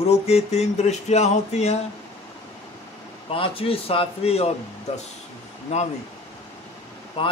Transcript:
गुरु की तीन दृष्टियां होती हैं, पांचवी, सातवीं और 9वीं।